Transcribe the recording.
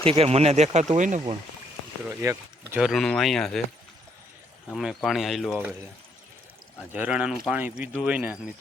ઠીક, મને દેખાતું હોય ને પણ. મિત્રો, એક ઝરણું અહીંયા છે, અમે પાણી હાયલું આવે છે. આ ઝરણાનું પાણી પીધું હોય ને.